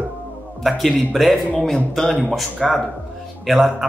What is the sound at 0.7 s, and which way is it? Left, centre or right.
Speech, centre.